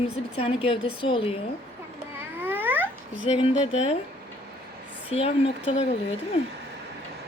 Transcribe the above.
Kırmızı bir tane gövdesi oluyor. Tamam. Üzerinde de siyah noktalar oluyor, değil mi?